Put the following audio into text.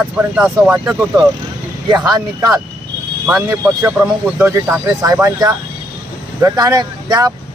आजपर्यंत असं वाटत होतं की हा निकाल माननीय पक्षप्रमुख उद्धवजी ठाकरे साहेबांच्या गटाने त्या.